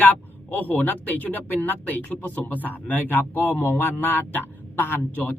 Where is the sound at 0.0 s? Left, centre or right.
Left.